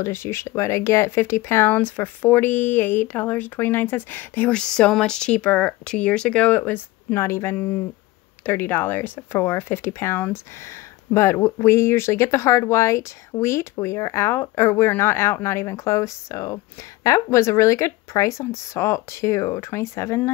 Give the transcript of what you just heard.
Is usually what I get. 50 pounds for $48.29. They were so much cheaper 2 years ago. It was not even $30 for 50 pounds. But we usually get the hard white wheat. We are out, or we're not out, not even close. So that was a really good price on salt too, $27.99.